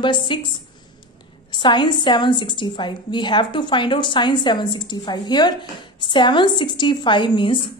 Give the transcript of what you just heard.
Number 6, sine 765. We have to find out sine 765. Here 765 means